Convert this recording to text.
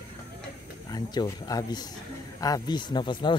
Ancor, abis. Abis napas-napas.